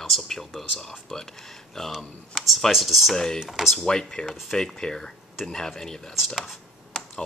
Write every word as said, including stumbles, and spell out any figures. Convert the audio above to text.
Also peeled those off, but um, suffice it to say, this white pair, the fake pair, didn't have any of that stuff.